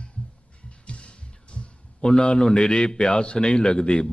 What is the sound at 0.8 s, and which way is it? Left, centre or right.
A man's voice, left.